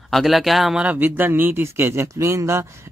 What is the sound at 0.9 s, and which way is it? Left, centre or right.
Speech, right.